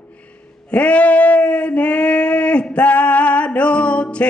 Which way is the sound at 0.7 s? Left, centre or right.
Left.